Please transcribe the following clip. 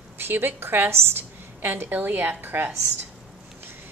Pubic crest and iliac crest.